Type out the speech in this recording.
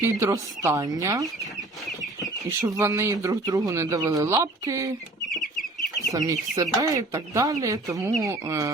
Підростання. І щоб вони друг другу не давили лапки, самих себе і так далі. Тому.